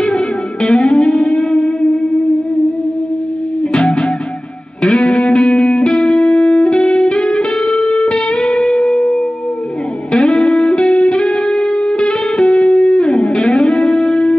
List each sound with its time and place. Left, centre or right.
0.6 s music: left
3.7 s music: left